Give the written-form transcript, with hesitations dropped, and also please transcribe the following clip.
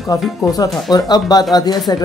काफी कोसा था। और अब बात आती है।